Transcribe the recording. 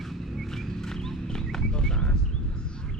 Taas.